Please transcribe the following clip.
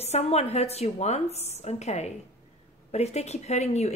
Someone hurts you once, okay. But if they keep hurting you